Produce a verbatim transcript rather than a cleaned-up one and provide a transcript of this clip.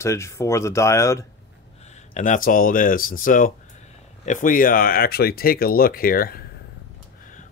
For the diode, and that's all it is. And so if we uh, actually take a look here,